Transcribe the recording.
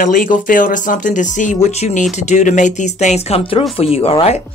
The legal field or something to see what you need to do to make these things come through for you, all right?